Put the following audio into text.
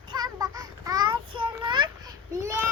थांबा. असे ना.